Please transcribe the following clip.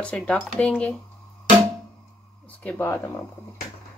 से ढक देंगे, उसके बाद हम आपको दिखाएंगे।